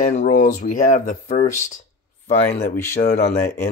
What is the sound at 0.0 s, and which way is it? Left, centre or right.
Speech, left.